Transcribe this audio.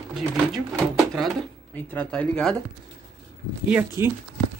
De vídeo, a entrada tá ligada. E aqui.